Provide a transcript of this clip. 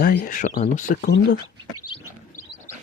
Що, ану секунду.